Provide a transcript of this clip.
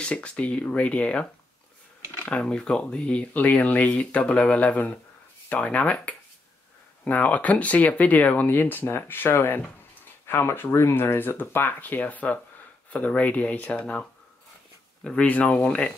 60 radiator, and we've got the Lian Li 0011 Dynamic. Now, I couldn't see a video on the internet showing how much room there is at the back here for the radiator. Now, the reason I want it